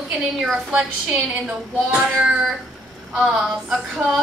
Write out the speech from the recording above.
Looking in your reflection in the water, a cup.